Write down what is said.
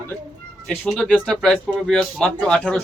এই সুন্দর ড্রেসটার প্রাইস পড়বে ভিউয়ার্স মাত্র 1800।